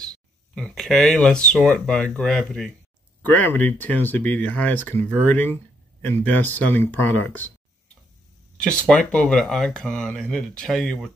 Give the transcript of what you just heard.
Okay, let's sort by gravity. Gravity tends to be the highest converting and best-selling products. Just swipe over the icon and it'll tell you what